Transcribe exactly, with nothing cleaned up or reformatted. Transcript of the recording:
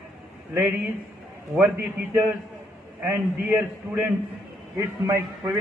Ladies, worthy teachers and dear students, it's my privilege.